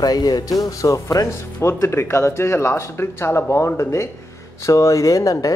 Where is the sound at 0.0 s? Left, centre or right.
Left.